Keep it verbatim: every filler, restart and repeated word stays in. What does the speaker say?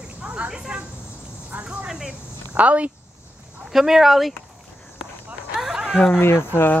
Ollie, come here, Ollie. Come here, pup.